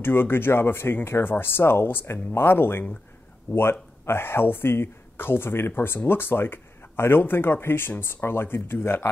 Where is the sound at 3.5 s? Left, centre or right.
Left.